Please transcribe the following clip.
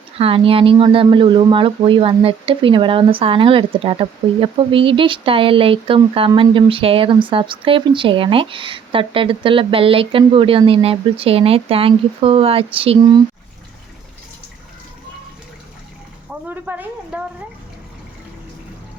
ഹാനിയാനെയും കൊണ്ട് നമ്മൾ ലുലു മാൾ പോയി വന്നിട്ട് പിന്നെ ഇവിടെ വന്ന് സാധനങ്ങൾ എടുത്തിട്ടാട്ടോ പോയി. അപ്പോൾ വീഡിയോ ഇഷ്ടമായ ലൈക്കും കമൻറ്റും ഷെയറും സബ്സ്ക്രൈബും ചെയ്യണേ. തൊട്ടടുത്തുള്ള ബെല്ലൈക്കൺ കൂടി ഒന്ന് എനേബിൾ ചെയ്യണേ. Thank you for watching. ഒന്നുകൂടി പറയും, എന്താ പറഞ്ഞേ?